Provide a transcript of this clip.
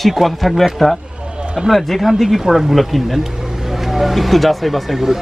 কথা থাকবে একটা, আপনারা যেখান থেকে প্রোডাক্টগুলো কিনবেন একটু যাচাই বাছাই করে।